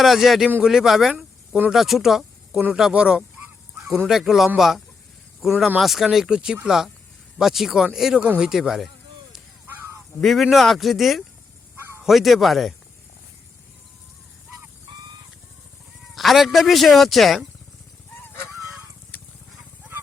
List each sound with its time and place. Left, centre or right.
0.0 s speech: centre
9.6 s goose: right
10.2 s speech: centre
16.1 s speech: centre
18.2 s honk: left
19.1 s a sound: left